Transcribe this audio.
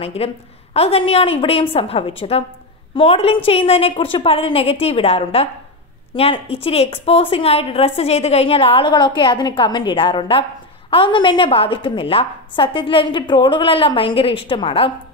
ആണെങ്കിലും അത് തന്നെയാണ് ഇവിടെയും സംഭവിച്ചത്. മോഡലിംഗ് ചെയ്യുന്നതിനെക്കുറിച്ച് പലരും നെഗറ്റീവ് ഇടാറുണ്ട്. ഞാൻ ഇച്ചിരി എക്സ്പോസിംഗ് ആയിട്ട് ഡ്രസ്സ് ചെയ്ത് കഴിഞ്ഞാൽ ആളുകളൊക്കെ അതിന് കമന്റ് ഇടാറുണ്ട്. അതൊന്നും എന്നെ ബാധിക്കുന്നില്ല. സത്യത്തിൽ എനിക്ക് ട്രോളുകളെല്ലാം ഭയങ്കര ഇഷ്ടമാണ്.